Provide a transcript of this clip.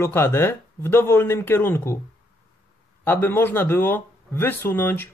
Blokadę w dowolnym kierunku, aby można było wysunąć